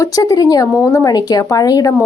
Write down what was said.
ഉച്ചതിരിഞ്ഞ് 3 മണിക്ക് പഴയിടം.